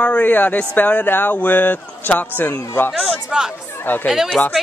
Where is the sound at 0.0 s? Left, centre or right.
Left.